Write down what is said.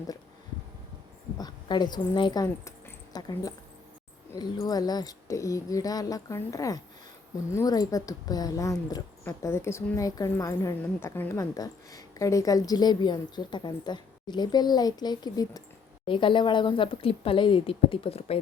ಅಂದರು. ಬಾ ಕಡೆ ಸುಮ್ಮನೆ ಕಂತ ತಗೊಂಡ್ಲ. ಇಲ್ಲೂ ಎಲ್ಲ ಅಷ್ಟೇ. ಈ ಗಿಡ ಎಲ್ಲ ಕಂಡ್ರೆ 350 ರೂಪಾಯಿ ಎಲ್ಲ ಅಂದರು. ಮತ್ತು ಅದಕ್ಕೆ ಸುಮ್ಮನೆ ಇಕ್ಕೊಂಡು ಮಾವಿನ ಹಣ್ಣನ್ನು ತಗೊಂಡು ಬಂತ. ಕಡೆಗೆ ಅಲ್ಲಿ ಜಿಲೇಬಿ ಒಂಚೂರು ತಗೊಂತ. ಜಿಲೇಬಿ ಎಲ್ಲ ಲೈಕ್ ಲೈಕ್ ಇದ್ದಿತ್ತು. ಈಗಲ್ಲೇ ಒಳಗೆ ಒಂದು ಸ್ವಲ್ಪ ಕ್ಲಿಪ್ಪೆಲ್ಲ ಇದ್ದಿತ್ತು 20-20 ರೂಪಾಯಿ.